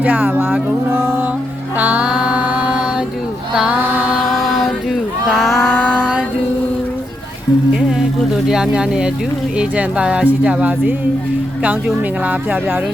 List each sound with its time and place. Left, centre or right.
0.0 s speech: right
1.8 s music: right
2.0 s a sound: centre
3.7 s mantra: right
4.3 s music: centre
5.3 s a sound: centre
5.7 s a sound: left
7.7 s humming: centre
8.4 s speech: centre; by 12.5 s right